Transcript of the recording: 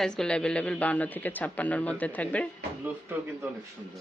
সাইজগুলো অ্যাভেলেবেল 52 থেকে 56-র মধ্যে থাকবে। লুকটাও কিন্তু অনেক সুন্দর।